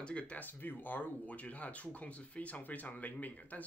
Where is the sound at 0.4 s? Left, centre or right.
Left.